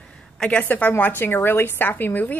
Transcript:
I guess if I'm watching a really sappy movie,